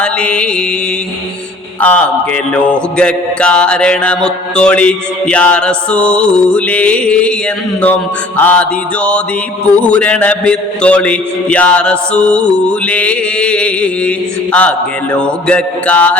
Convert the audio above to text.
ആകെ ലോകക്കാരണമുത്തൊളി യാ റസൂലേ എന്നും ആദിജ്യോതി പൂരണ പിത്തൊളി യാ റസൂലേ. ആകെ ലോകക്കാരണമുത്തൊളി.